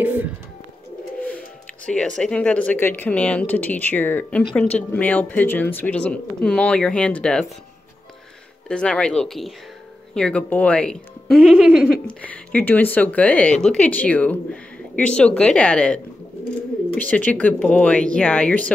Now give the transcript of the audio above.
So yes, I think that is a good command to teach your imprinted male pigeon so he doesn't maul your hand to death. Isn't that right, Loki? You're a good boy. You're doing so good. Look at you. You're so good at it. You're such a good boy. Yeah, you're so